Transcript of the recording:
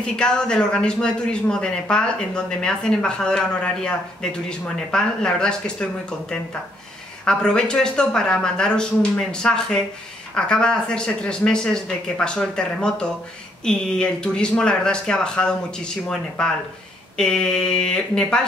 Certificado del organismo de turismo de Nepal, en donde me hacen embajadora honoraria de turismo en Nepal. La verdad es que estoy muy contenta. Aprovecho esto para mandaros un mensaje. Acaba de hacerse 3 meses de que pasó el terremoto y el turismo, la verdad es que ha bajado muchísimo en Nepal. Nepal.